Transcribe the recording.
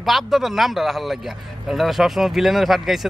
বাপ দাদার নামটা রাখার লাগিয়া, কারণ তারা সবসময় ভিলেনের ফাট গাইছে।